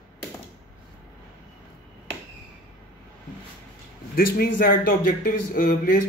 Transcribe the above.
This means that the objective is placed.